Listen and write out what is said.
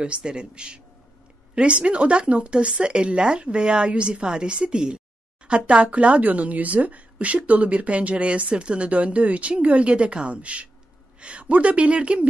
Gösterilmiş. Resmin odak noktası eller veya yüz ifadesi değil. Hatta Claudio'nun yüzü ışık dolu bir pencereye sırtını döndüğü için gölgede kalmış. Burada belirgin.